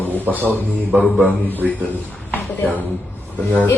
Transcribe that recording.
Pasal ini baru-baru ni berita ni Apa dia? Yang dengan.